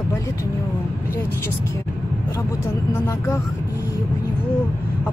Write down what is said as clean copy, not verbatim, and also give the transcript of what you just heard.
Болит у него периодически. Работа на ногах, и у него.